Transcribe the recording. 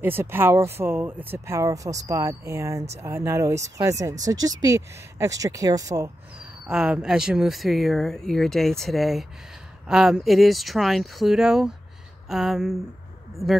It's a powerful spot and not always pleasant. So just be extra careful as you move through your day today. It is trine Pluto.